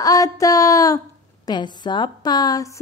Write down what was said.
आता, पैसा पास।